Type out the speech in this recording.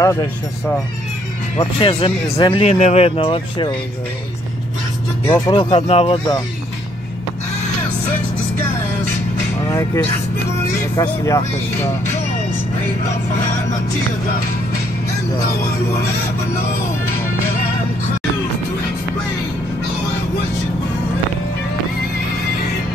Радость часа. Вообще землі не видно, вообще вже. Вокруг одна вода. Вона якась яхточка.